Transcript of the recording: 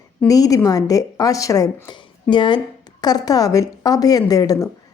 നീതിമാന്റെ ആശ്രയം. ഞാൻ കർത്താവിൽ അഭയം തേടുന്നു.